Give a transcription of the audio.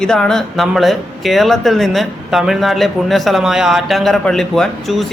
ഇതാണ് നമ്മൾ കേരളത്തിൽ നിന്ന് തമിഴ്നാട്ടിലെ പുണ്യസ്ഥലമായ ആറ്റാങ്കര പള്ളി പോകാൻ ചൂസ്.